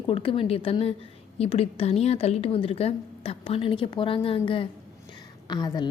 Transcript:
கொடுக்க வேண்டிய தானே, இப்படி தனியாக தள்ளிட்டு வந்திருக்க, தப்பாக நினைக்க போகிறாங்க அங்கே. அதெல்லாம்.